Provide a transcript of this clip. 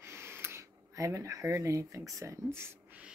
I haven't heard anything since.